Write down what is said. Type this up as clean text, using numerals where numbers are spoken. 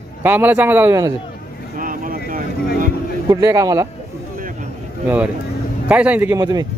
कामाला चांगला चालू म्हणायचं. कुठल्या कामाला? बरोबर आहे. काय सांगितलं किंमत तुम्ही?